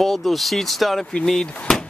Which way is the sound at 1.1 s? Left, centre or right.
Centre.